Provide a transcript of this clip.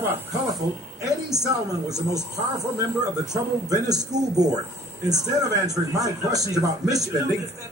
About colorful, Eddie Solomon was the most powerful member of the troubled Venice School Board. Instead of answering my questions about misspending,